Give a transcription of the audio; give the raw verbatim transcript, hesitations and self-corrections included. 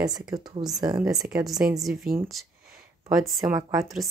Essa que eu tô usando, essa aqui é duzentos e vinte, pode ser uma quatrocentos.